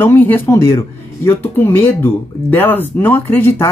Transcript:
Não me responderam. E eu tô com medo delas não acreditar.